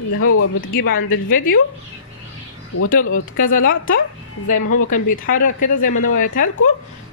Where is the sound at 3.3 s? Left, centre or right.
Left.